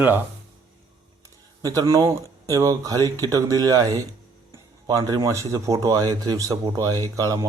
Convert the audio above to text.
मित्रांनो, हे बघ, खाली कीटक दिले आहे. पांढरी माशीचा फोटो आहे, थ्रिप्सचा फोटो आहे, काळा.